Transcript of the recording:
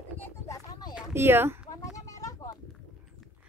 Itu nggak sama ya? Iya. Warnanya merah kok.